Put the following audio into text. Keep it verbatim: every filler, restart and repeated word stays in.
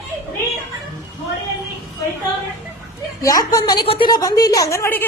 ಯಾಕೆ ಬಂದ್ ಮನೆ ಗೊತ್ತಿಲ್ಲ ಬಂದು ಇಲ್ಲಿ ಅಂಗನವಾಡಿಗೆ.